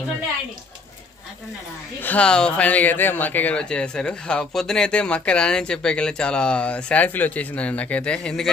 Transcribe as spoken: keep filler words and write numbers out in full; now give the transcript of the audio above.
ఫైనల్గా అయితే మా అక్కయ్య గారు వచ్చేసారు. ఆ, పొద్దునైతే మా అక్క రానని చెప్పాకెళ్ళి చాలా సాడ్ ఫీల్ వచ్చేసిందండి నాకైతే, ఎందుకంటే.